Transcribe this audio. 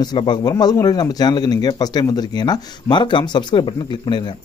நியூஸில் பார்க்க போகிறோம். அதுக்கு முன்னாடி நம்ம சேனலுக்கு நீங்கள் ஃபஸ்ட் டைம் வந்திருக்கீங்கன்னா மறக்காம subscribe button click பண்ணிருங்க.